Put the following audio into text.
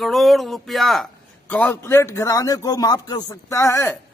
करोड़ रुपया कॉरपोरेट घराने को माफ कर सकता है?